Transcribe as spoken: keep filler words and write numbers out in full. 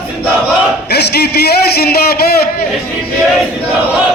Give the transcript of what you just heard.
S D P I Zindabad.